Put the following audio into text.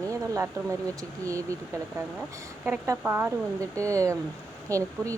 ஏதோ லெட்டர் மாதிரி வச்சுக்கிட்டு எழுதிட்டு கிடக்குறாங்க. கரெக்டாக பாரு வந்துட்டு எனக்கு புரியுது.